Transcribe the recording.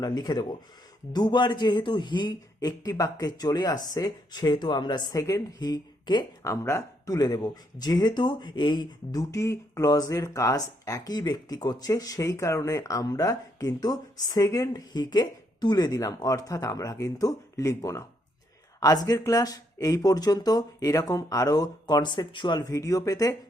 লিখে দেব। দুবার যেহেতু হি একটি বাক্যে চলে আসছে, সেহেতু আমরা সেকেন্ড হি কে আমরা তুলে দেব। যেহেতু এই দুটি ক্লজের কাজ একই ব্যক্তি করছে, সেই কারণে আমরা কিন্তু সেকেন্ড হিকে তুলে দিলাম, অর্থাৎ আমরা কিন্তু লিখব না। আজকের ক্লাস এই পর্যন্ত। এরকম আরও কনসেপচুয়াল ভিডিও পেতে।